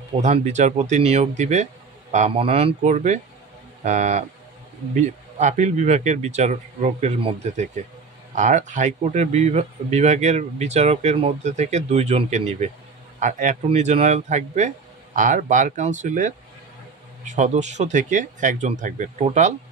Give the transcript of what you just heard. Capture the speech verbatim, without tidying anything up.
প্রধান বিচারপতি নিয়োগ দিবে বা মনোনয়ন করবে আপিল বিভাগের বিচারকের মধ্যে থেকে, আর হাইকোর্টের বিভাগের বিচারকের মধ্যে থেকে দুইজনকে নিবে, আর অ্যাটর্নি জেনারেল থাকবে, আর বার কাউন্সিলের সদস্য থেকে একজন থাকবে। টোটাল।